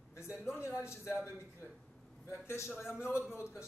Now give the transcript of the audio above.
וזה לא נראה לי שזה היה במקרה. והקשר היה מאוד מאוד קשה.